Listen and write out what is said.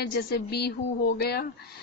जैसे बिहू हो गया।